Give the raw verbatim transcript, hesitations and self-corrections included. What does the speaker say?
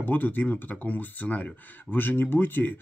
Работают именно по такому сценарию. Вы же не будете.